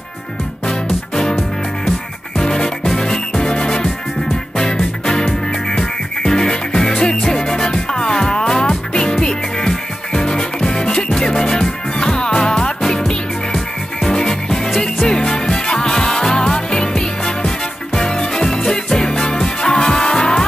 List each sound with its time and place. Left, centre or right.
0.7 s music: centre
4.7 s music: centre
14.0 s music: centre